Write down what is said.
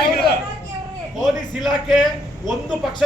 Police ಇಲಾಖೆ ಒಂದು ಪಕ್ಷ.